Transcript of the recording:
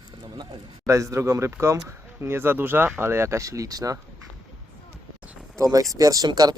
Fenomenalnie. Z drugą rybką. Nie za duża, ale jakaś liczna. Tomek z pierwszym karpiem.